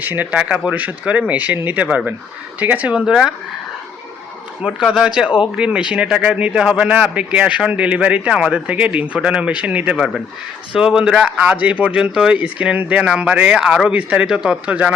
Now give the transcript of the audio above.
মেশিনের টাকা পরিশোধ করে মেশিন নিতে পারবেন। ঠিক আছে বন্ধুরা, মোট কথা হচ্ছে অগ্রিম মেশিনের টাকা নিতে হবে না, আপনি ক্যাশ অন ডেলিভারিতে আমাদের থেকে ডিম ফোটানো মেশিন নিতে পারবেন। সো বন্ধুরা, আজ এই পর্যন্ত। স্ক্রিনে দেওয়া নাম্বারে আরও বিস্তারিত তথ্য জানা।